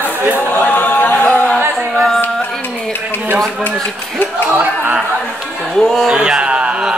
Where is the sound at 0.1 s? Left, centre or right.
Right.